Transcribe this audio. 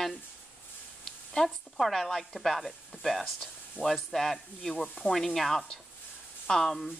And that's the part I liked about it the best, was that you were pointing out